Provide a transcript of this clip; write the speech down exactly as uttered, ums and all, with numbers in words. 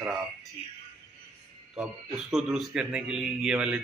ख़राब थी, तो अब उसको दुरुस्त करने के लिए ये वाले।